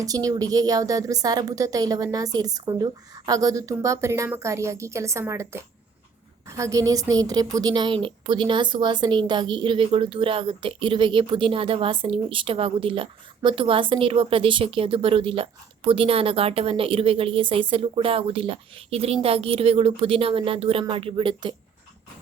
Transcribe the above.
ದಾಲ್ಚಿನ್ನಿ ಹುಡಿಗೆ ಯಾವುದಾದ್ರೂ ಸಾರಭೂತ ತೈಲವನ್ನು ಸೇರಿಸಿಕೊಂಡು ಆಗ ಅದು ತುಂಬ ಪರಿಣಾಮಕಾರಿಯಾಗಿ ಕೆಲಸ ಮಾಡುತ್ತೆ. ಹಾಗೆಯೇ ಸ್ನೇಹಿತರೆ, ಪುದೀನ ಎಣ್ಣೆ. ಪುದೀನ ಸುವಾಸನೆಯಿಂದಾಗಿ ಇರುವೆಗಳು ದೂರ ಆಗುತ್ತೆ. ಇರುವೆಗೆ ಪುದೀನಾದ ವಾಸನೆಯು ಇಷ್ಟವಾಗುವುದಿಲ್ಲ ಮತ್ತು ವಾಸನೆ ಇರುವ ಪ್ರದೇಶಕ್ಕೆ ಅದು ಬರುವುದಿಲ್ಲ. ಪುದೀನಾದ ಘಾಟವನ್ನು ಇರುವೆಗಳಿಗೆ ಸಹಿಸಲು ಕೂಡ ಆಗುವುದಿಲ್ಲ. ಇದರಿಂದಾಗಿ ಇರುವೆಗಳು ಪುದೀನವನ್ನು ದೂರ ಮಾಡಿಬಿಡುತ್ತೆ.